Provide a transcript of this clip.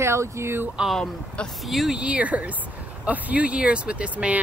Tell you, a few years with this man.